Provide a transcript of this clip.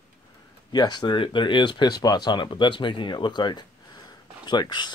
Yes, there is piss spots on it, but that's making it look like it's like